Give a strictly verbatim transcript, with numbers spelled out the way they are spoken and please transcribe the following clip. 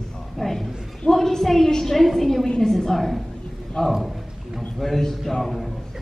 All right. What would you say your strengths and your weaknesses are? Oh, I'm very strong.